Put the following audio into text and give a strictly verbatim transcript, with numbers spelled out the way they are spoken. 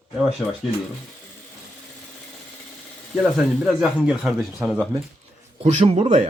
Yavaş yavaş geliyorum. Gel Hasan'cığım, biraz yakın gel kardeşim, sana zahmet. Kurşun burada ya.